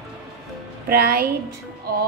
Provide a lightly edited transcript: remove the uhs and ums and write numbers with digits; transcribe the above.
Pride.